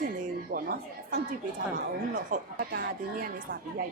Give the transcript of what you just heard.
ချင်သေးဘူးပေါ့နော်စောင့်ကြည့်ပေးကြပါဦးလို့။ဟုတ်ဘက်ကဒီနေ့ကနေစပြီးရိုက်။